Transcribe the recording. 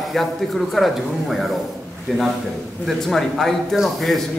やってくるから自分もやろうってなってる。で、つまり相手のペースに。